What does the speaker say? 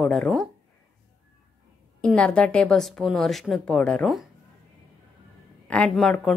Powder, ಇನ್ನು ಅರ್ಧ table spoon ಅರಿಶಿನದ powder add ಮಾಡಿಕೊಂಡು.